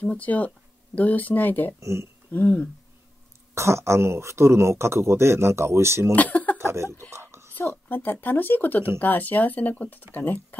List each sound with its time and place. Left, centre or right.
0.0 s speech: centre
1.8 s speech: right
2.3 s speech: left
3.5 s speech: right
6.1 s a sound: left
6.6 s a sound: right
7.9 s speech: left